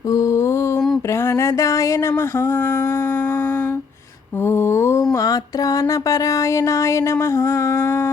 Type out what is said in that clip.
ఓం ప్రాణదాయ నమః. ఓం ఆత్రానపరాయణాయ నమః.